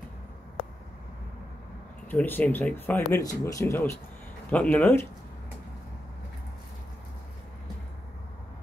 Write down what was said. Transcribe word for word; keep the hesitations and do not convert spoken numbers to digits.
It only seems like five minutes ago since I was planting them out.